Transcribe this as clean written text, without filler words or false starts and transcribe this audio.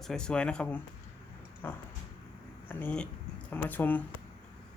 สวยๆนะครับผม อันนี้จะมาชม